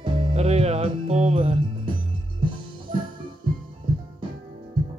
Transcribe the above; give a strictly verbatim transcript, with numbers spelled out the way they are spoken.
Rear Power.